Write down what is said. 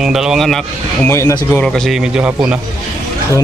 Dalawang anak, umuwi na siguro kasi medyo hapon na. So,